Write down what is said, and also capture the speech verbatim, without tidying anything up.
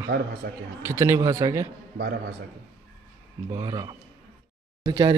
हर भाषा के यहाँ। कितनी भाषा के? बारह भाषा के। बारह। क्या?